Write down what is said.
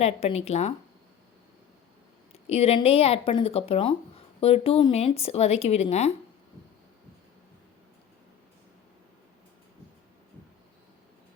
Add பண்ணிக்கலாம். இது ரெண்டையும் ஆட் பண்ணதுக்கப்புறம் ஒரு 2 மினிட்ஸ் வதக்கி விடுங்க.